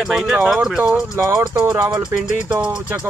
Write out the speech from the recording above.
لاہور توں، راولپنڈی توں، چک۔